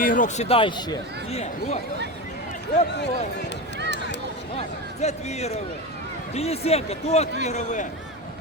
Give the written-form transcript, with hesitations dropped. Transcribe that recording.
Игрок, сідай ще. Ні, от. От твого гравець. Макс, це твій гравець. Денисенко, то твій гравець.